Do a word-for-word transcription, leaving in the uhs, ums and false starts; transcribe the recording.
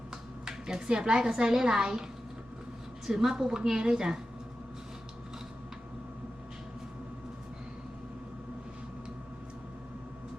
อยากเสียบหลายก็ใส่หลายๆซื้อมาปูบักแง่เลยจ้ะ